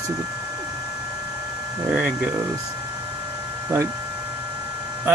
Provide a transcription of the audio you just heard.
There it goes. Like, I